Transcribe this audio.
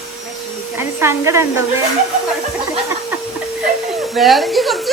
അതിന് സങ്കടം ഉണ്ടോ? വേണമെങ്കിൽ കുറച്ച്.